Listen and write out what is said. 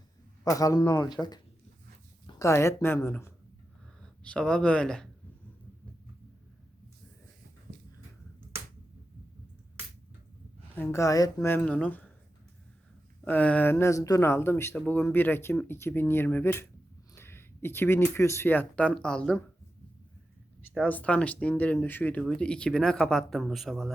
Bakalım ne olacak. Gayet memnunum. Soba böyle. Ben gayet memnunum. Dün aldım işte, bugün 1 Ekim 2021. 2200 fiyattan aldım. İşte az tanıştı, indirimde şuydu buydu. 2000'e kapattım bu sobaları.